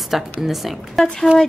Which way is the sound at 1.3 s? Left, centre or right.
Right.